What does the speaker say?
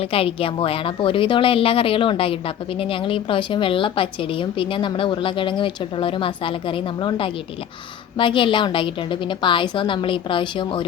കഴിക്കാൻ പോയാണ്. അപ്പോൾ ഒരുവിധമുള്ള എല്ലാ കറികളും ഉണ്ടാക്കിയിട്ടുണ്ട്. അപ്പോൾ പിന്നെ ഞങ്ങൾ ഈ പ്രാവശ്യം വെള്ള പച്ചടിയും പിന്നെ നമ്മുടെ ഉരുളക്കിഴങ്ങ് വെച്ചിട്ടുള്ള ഒരു മസാലക്കറിയും നമ്മൾ ഉണ്ടാക്കിയിട്ടില്ല. ബാക്കിയെല്ലാം ഉണ്ടാക്കിയിട്ടുണ്ട്. പിന്നെ പായസവും നമ്മൾ ഈ പ്രാവശ്യം ഒരു